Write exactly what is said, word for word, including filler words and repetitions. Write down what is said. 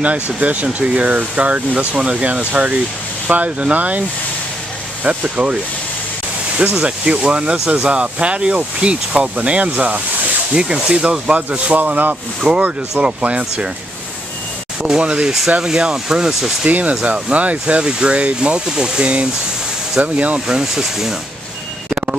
Nice addition to your garden. This one again is hardy five to nine. Heptacodium. This is a cute one. This is a patio peach called Bonanza. You can see those buds are swelling up. Gorgeous little plants here. Pull one of these seven gallon Prunus sestinas out. Nice heavy grade, multiple canes. Seven gallon Prunus sestina. Again, we're